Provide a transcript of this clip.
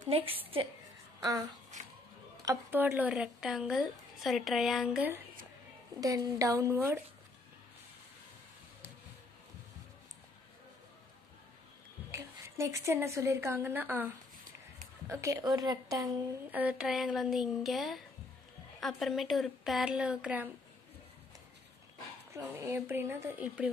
Next அப்வர்டில் ஒரு rectangle, sorry triangle, then downward. Okay, next என்ன சொல்லியிருக்காங்கன்னா ஓகே, ஒரு ரெக்டாங்கிள், அது ட்ரையாங்கிள் வந்து இங்கே, அப்புறமேட்டு ஒரு பேரலோகிராம் எப்படின்னா அது இப்படி.